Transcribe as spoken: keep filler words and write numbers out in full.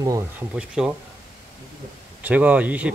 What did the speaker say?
뭐 한번 보십시오. 제가 이십.